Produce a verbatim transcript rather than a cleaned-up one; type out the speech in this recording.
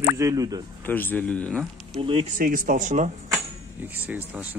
Жүз элүүдөн. Төрт жүз элүүдөн, а? Бул эки сегиз толщина. Эки сегиз толщина.